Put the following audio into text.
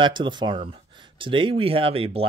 Back to the farm. Today we have a black